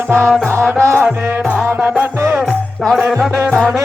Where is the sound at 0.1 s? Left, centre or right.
Right.